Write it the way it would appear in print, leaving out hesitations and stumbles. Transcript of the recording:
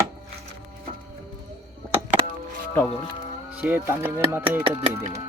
টগর, সে তামিমের মাথায় এটা দিয়ে দেবে।